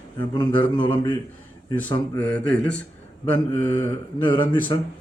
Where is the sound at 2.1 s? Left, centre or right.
Centre.